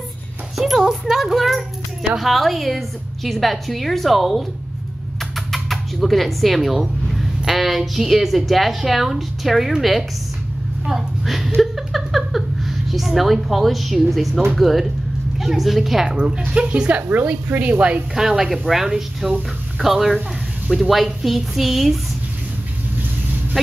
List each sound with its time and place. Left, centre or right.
0.6 s a child's voice: centre
5.5 s speech: centre
11.6 s a sound: centre
14.5 s a woman's voice: centre
16.2 s speech: centre
17.1 s speech: right
18.1 s speech: centre